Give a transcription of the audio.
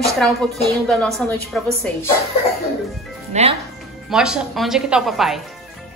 Mostrar um pouquinho da nossa noite pra vocês, né? Mostra onde é que tá o papai.